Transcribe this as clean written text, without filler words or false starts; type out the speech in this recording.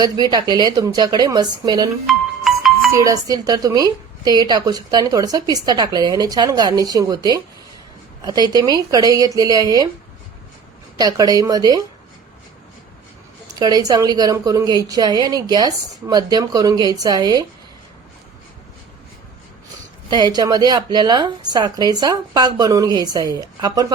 बी टाकलेले आहे. तुमच्याकडे Musk melon seed असतील तर तुम्ही ते टाकू शकता आणि थोडंसं पिस्ता टाकलेलं आहे आणि छान गार्निशिंग होते. आता इथे मी कढई घेतलेली आहे. त्या कढईमध्ये कढई चांगली गरम करून घ्यायची आहे आणि गॅस मध्यम करून घ्यायचा आहे. तर ह्याच्यामध्ये आपल्याला साखरेचा पाक बनवून घ्यायचा आहे. आपण.